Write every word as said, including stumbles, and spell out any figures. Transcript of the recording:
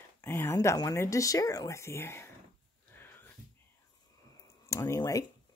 And I wanted to share it with you. Anyway.